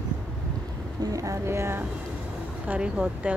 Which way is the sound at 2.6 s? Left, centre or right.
Right.